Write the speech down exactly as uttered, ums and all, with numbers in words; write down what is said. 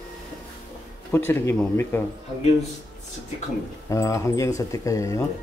붙이는 게 뭡니까? 환경 스티커입니다. 아, 환경 스티커예요? 네.